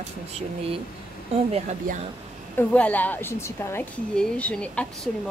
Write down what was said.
Fonctionner, on verra bien. Voilà, je ne suis pas maquillée, je n'ai absolument